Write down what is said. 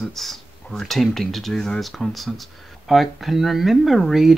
Or attempting to do those concerts. I can remember reading.